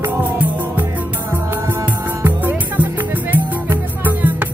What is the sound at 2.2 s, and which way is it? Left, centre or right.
Music, right.